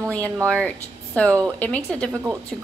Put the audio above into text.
In March, so it makes it difficult to